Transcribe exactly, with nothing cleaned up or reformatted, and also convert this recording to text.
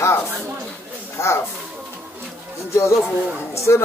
Half half. Nti ɔsɔfo sɛ.